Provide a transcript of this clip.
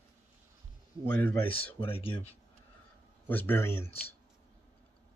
What advice would I give Westburians?